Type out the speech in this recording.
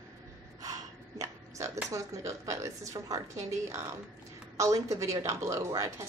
No. So this one's gonna go, by the way, this is from Hard Candy. I'll link the video down below where I